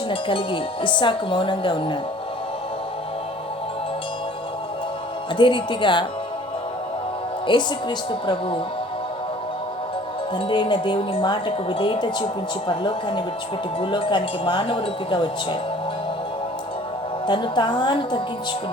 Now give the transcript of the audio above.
కలిగి ఇస్సాకు మౌనంగా ఉన్నాడు. అదే రీతిగా యేసుక్రీస్తు ప్రభు తండ్రి అయిన దేవుని మాటకు విధేయత చూపించి పరలోకాన్ని విడిచిపెట్టి భూలోకానికి మానవ రూపిగా వచ్చారు. తను తాను తగ్గించుకున్నాడు.